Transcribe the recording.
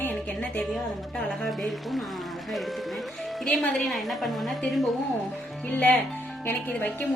எனக்கு என்ன தேவையோ அதை மட்டும் அழகாக அப்படியே இருக்கும், நான் அழகாக எடுத்துக்குவேன். இதே மாதிரி நான் என்ன பண்ணுவேன்னா, திரும்பவும் இல்லை எனக்கு இது வைக்க.